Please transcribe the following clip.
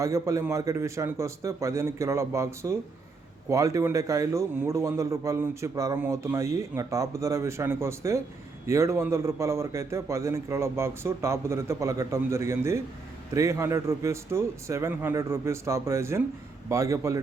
Bagepalli market విషయానికి వస్తే 15 కిలోల బాక్సు క్వాలిటీ ఉండే కాయలు 300 రూపాయల నుంచి ప్రారంభమవుతున్నాయి. ఇంకా టాప్ ధర విషయానికి వస్తే 700 రూపాయల వరకు అయితే 15 కిలోల బాక్సు టాప్ ధర అయితే పలకట్టడం జరిగింది. ₹300 to ₹700 top price in Bagepalli.